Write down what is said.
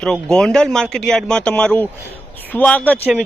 મિત્રો, ગોંડલ માર્કેટ યાર્ડમાં તમારું સ્વાગત છે.